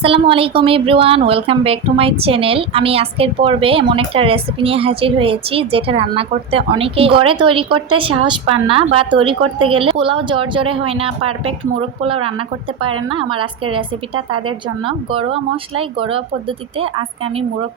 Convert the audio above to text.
আসসালামু আলাইকুম everyone, welcome back to my channel. আমি আজকের পর্বে এমন একটা রেসিপি নিয়ে হাজির হয়েছি যেটা রান্না করতে অনেকেই ঘরে তৈরি করতে সাহস পান না বা তৈরি করতে গেলে পোলাও জর্জরে হয় না, পারফেক্ট মোরগ পোলাও রান্না করতে পারেন না। আমার আজকের রেসিপিটা তাদের জন্য। ঘরোয়া মশলায় ঘরোয়া পদ্ধতিতে আজকে আমি মোরগ